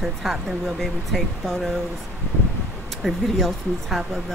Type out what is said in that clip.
To the top, then we'll be able to take photos and videos from the top of the